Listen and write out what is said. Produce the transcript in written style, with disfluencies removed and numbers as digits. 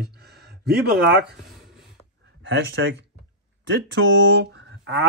Webarak. Hashtag Ditto.